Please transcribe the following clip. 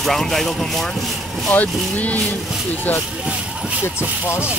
Around Idle No More? I believe is that it's a